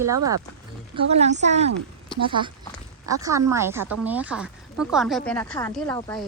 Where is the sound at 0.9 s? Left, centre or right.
Centre.